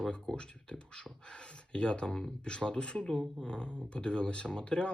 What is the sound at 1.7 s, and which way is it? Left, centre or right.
Speech, left.